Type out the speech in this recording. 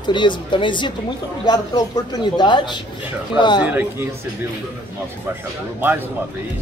Turismo também. Zito, muito obrigado pela oportunidade. Prazer aqui receber o nosso embaixador mais uma vez.